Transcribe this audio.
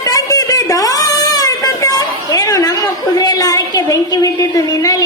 ಬೆಂಕಿ ಬಿದ್ದೋಯ್ತಂತೆ. ಏನು, ನಮ್ಮ ಕುದುರೆ ಲಾರಕ್ಕೆ ಬೆಂಕಿ ಬಿದ್ದಿದ್ದು ನಿನ್ನಲ್ಲಿ?